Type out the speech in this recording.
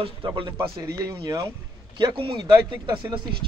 Trabalhando em parceria, em união, que a comunidade tem que estar sendo assistida.